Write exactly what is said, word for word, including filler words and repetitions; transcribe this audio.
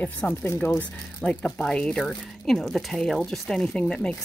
If something goes like the bite or, you know, the tail, just anything that makes